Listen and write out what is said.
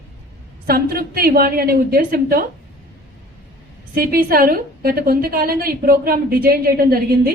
సంతృప్తి ఇవ్వాలి అనే ఉద్దేశంతో సిపి సారు గత కొంతకాలంగా ఈ ప్రోగ్రామ్ డిజైన్ చేయడం జరిగింది.